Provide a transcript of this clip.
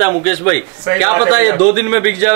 मुकेश भाई, क्या पता ये 2 दिन में बिक जाए।